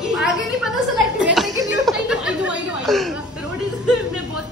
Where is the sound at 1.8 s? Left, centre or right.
Centre.